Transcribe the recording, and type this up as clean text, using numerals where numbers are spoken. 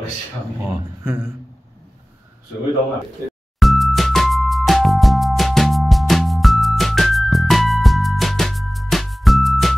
下面。水会东啊。